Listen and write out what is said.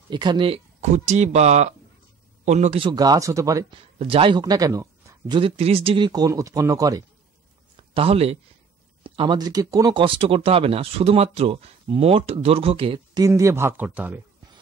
এখানে খুঁটি বা অন্য কিছু গাছ হতে পারে, যাই হোক না কেন, যদি 30 ডিগ্রি কোণ উৎপন্ন করে তাহলে আমাদেরকে কোনো কষ্ট করতে হবে না, শুধুমাত্র মোট দৈর্ঘ্যকে 3 দিয়ে ভাগ করতে হবে।